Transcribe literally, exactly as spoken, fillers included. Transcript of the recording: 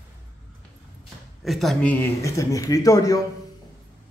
Esta es mi, este es mi escritorio.